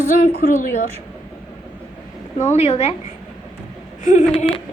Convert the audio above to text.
Çözüm kuruluyor. Ne oluyor be?